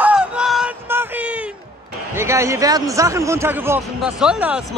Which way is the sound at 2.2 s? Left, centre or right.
Centre.